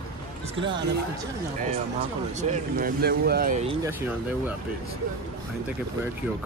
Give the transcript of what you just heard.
Parce que là, à la frontière, il y a un Vamos a conocer, no el de Buda de India, sino el de Budapest. Hay gente que puede equivocar.